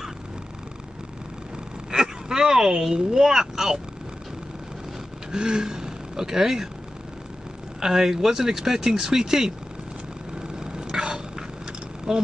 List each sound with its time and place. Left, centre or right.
1.9 s speech: centre
5.3 s speech: centre
7.8 s speech: centre
10.6 s a sound: centre
12.1 s speech: centre